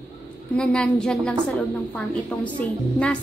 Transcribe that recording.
Na nandyan lang sa loob ng farm itong si nasa